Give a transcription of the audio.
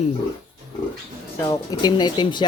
So, itim na itim siya.